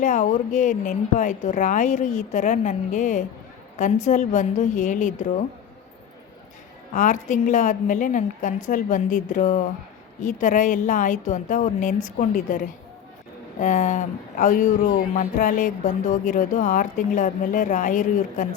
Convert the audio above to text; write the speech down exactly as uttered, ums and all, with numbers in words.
ಅವ್ರಿಗೆ ನೆನಪಾಯಿತು, ರಾಯರು ಈ ಥರ ನನಗೆ ಕನಸಲ್ಲಿ ಬಂದು ಹೇಳಿದರು, ಆರು ತಿಂಗಳಾದಮೇಲೆ ನನ್ನ ಕನಸಲ್ಲಿ ಬಂದಿದ್ದರು, ಈ ಥರ ಎಲ್ಲ ಆಯಿತು ಅಂತ ಅವ್ರು ನೆನೆಸ್ಕೊಂಡಿದ್ದಾರೆ. ಇವರು ಮಂತ್ರಾಲಯಕ್ಕೆ ಬಂದು ಹೋಗಿರೋದು ಆರು ತಿಂಗಳಾದಮೇಲೆ ರಾಯರು ಇವ್ರ ಕನ್ಸಲ್ಲಿ.